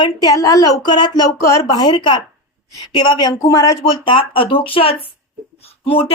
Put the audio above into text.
पण त्याला लवकरात लवकर बाहेर काढ. तेव्हा व्यंकू महाराज बोलतात, अधोक्षज मोठ्या.